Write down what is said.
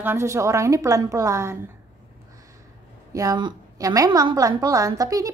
Seseorang ini pelan-pelan. Ya memang pelan-pelan, tapi ini